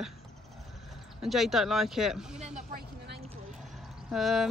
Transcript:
And Jade don't like it. I'm going to end up breaking an ankle.